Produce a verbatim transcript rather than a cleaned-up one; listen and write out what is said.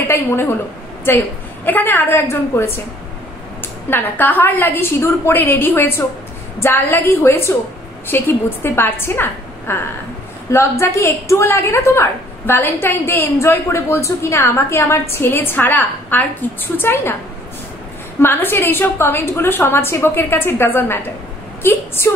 এটাই মনে হলো। যাই হোক, এখানে আরো একজন করেছে, না না, কাহার লাগি সিঁদুর পরে রেডি হয়েছো, যার লাগি হয়েছো সে কি বুঝতে পারছে না? লজ্জা কি একটুও লাগে না তোমার? Valentine day enjoy করে বলছো কিনা আমাকে আমার ছেলে ছাড়া আর কিচ্ছু চাই না। মানুষের এইসব কমেন্টগুলো সমাজসেবকের কাছে ডাজন্ট ম্যাটার, কিচ্ছু।